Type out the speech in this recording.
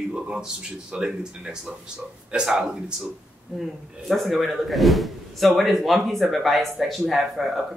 Or going through some shit so they can get to the next level. So that's how I look at it too. That's a good way to look at it. So what is one piece of advice that you have for upcoming